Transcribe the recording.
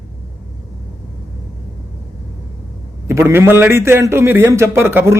ఇప్పుడు మిమ్మల్ని అడిగితే అంటూ మీరు ఏం చెప్పరు, కబుర్లు.